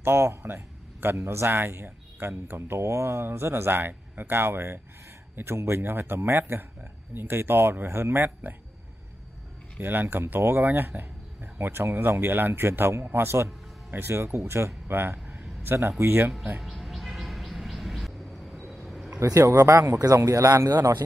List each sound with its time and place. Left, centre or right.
0.0 s speech: right
9.8 s speech: right
11.5 s speech: right
16.6 s a sound: centre
19.0 s speech: right